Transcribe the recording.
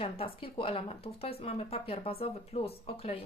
Z kilku elementów. To jest, mamy papier bazowy plus okleiny.